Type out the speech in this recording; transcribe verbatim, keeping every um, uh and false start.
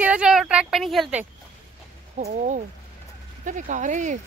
चलो ट्रैक पे नहीं खेलते। हो तो बेकार है ये।